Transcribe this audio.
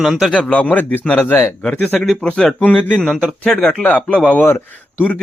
नंतरच्या ब्लॉग मध्ये दिसणारच आहे. घरची सगळी प्रोसेस आटपून घेतली, नंतर थेट गाठलं आपलं वावर. तूर.